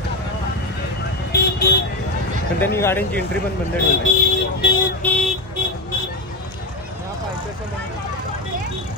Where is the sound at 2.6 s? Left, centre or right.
Centre.